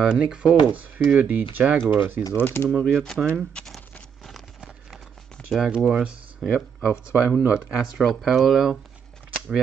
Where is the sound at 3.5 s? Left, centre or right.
Centre.